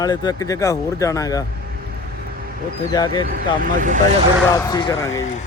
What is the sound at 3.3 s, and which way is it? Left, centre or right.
Speech, centre.